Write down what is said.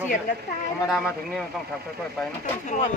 ธรรมดามาถึงนี่มันต้องขับค่อยๆไปนะ